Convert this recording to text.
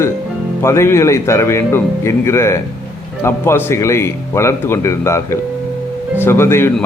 பதவிகளை தர வேண்டும் என்கிற நப்பாசைகளை வளர்த்து கொண்டிருந்தார்கள். செபதேயுவின்.